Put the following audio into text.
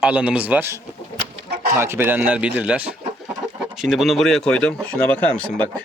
Alanımız var. Takip edenler bilirler. Şimdi bunu buraya koydum. Şuna bakar mısın? Bak.